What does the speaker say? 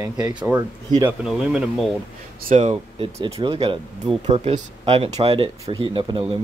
Pancakes or heat up an aluminum mold. So it's really got a dual purpose. I haven't tried it for heating up an aluminum.